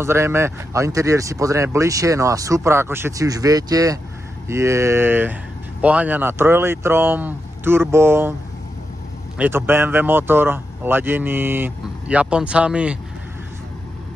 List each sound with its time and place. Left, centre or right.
0.0 s speech: centre
9.4 s speech: centre